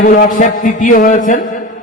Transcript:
হক সাহেব তৃতীয় হয়েছেন।